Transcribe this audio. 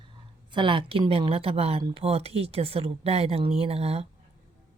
สลากกินแบ่งรัฐบาลพอที่จะสรุปได้ดังนี้นะคะ